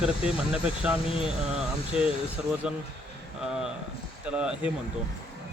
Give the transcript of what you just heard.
करते म्हणण्यापेक्षा आम्ही आमचे सर्वजण त्याला हे म्हणतो.